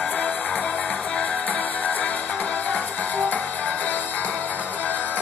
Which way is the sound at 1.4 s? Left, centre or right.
Left.